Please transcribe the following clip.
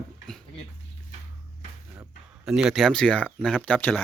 นะครับอันนี้ก็แถมเสือนะครับ จับฉลาก